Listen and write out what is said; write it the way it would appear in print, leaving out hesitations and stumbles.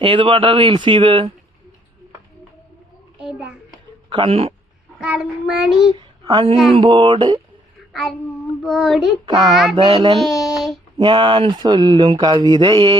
ഏത് പാട്ടാ റീൽസ് ചെയ്ത്? ഏതാ? കൺമണി. അൻപോട്. അൻപോട്. കാതലൻ. ഞാൻ ചൊല്ലും കവിതയെ.